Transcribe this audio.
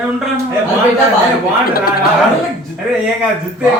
ఏ, బాగుంటుందా? ఏ, బాగుంటుందా? అరే ఏం కాదు, జుత్తు.